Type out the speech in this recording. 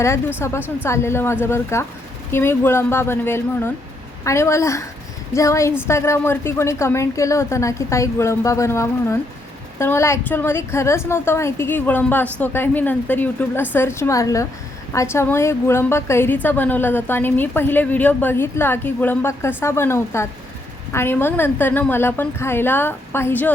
बऱ्याच दिवसापासून चाललेलं माझं बरं का की मी गुळंबा बनवेल म्हणून. आणि मला जेव्हा इंस्टाग्रामवरती कोणी कमेंट केलं होतं ना की ताई गुळंबा बनवा म्हणून, तर मला ॲक्च्युअलमध्ये खरंच नव्हतं माहिती की गुळंबा असतो काय. मी नंतर यूट्यूबला सर्च मारलं, अच्छा मग हे गुळंबा कैरीचा बनवला जातो. आणि मी पहिले व्हिडिओ बघितला की गुळंबा कसा बनवतात आणि मग नंतरनं मला पण खायला पाहिजे.